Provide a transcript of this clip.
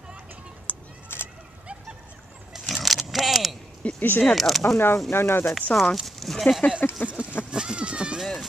Dang! You should have, oh no, no, no, that song.